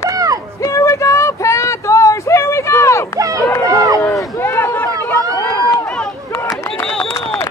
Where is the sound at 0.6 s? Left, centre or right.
Left.